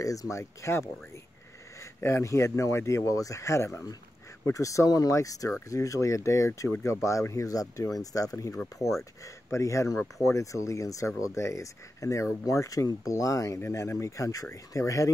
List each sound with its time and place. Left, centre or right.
0.0 s speech: left
2.0 s speech: left